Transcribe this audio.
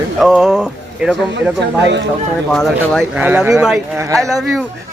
ও এরকম এরকম ভাই সবসময় পাওয়া দরকার ভাই। I love you ভাই, I love you.